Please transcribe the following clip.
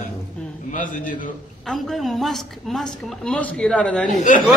Mask je do. I'm going mosque, mosque, mosque ira dani.